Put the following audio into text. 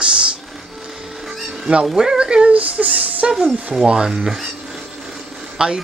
Now, where is the seventh one? I